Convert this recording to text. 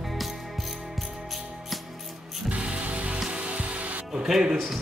Okay, this is